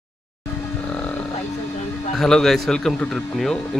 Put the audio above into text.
Hello guys, welcome to Trip New.